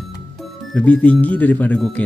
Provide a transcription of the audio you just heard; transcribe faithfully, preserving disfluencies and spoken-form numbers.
Lebih tinggi daripada Goken.